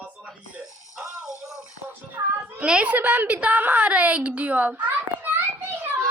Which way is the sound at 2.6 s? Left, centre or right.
Centre.